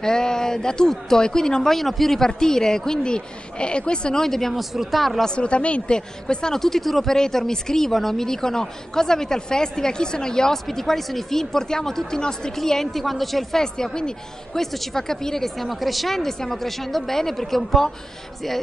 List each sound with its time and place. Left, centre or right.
0.0 s a woman's voice: centre
5.2 s a woman's voice: left; by 13.6 s centre
13.6 s a woman's voice: centre